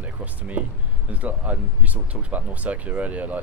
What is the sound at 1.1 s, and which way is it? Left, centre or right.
Speech, right.